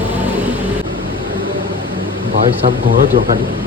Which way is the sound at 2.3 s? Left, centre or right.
Right.